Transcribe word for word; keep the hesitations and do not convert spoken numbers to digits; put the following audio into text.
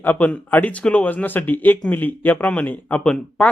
आपण अडीच किलो वजनासाठी एक मिली याप्रमाणे आपण पाच.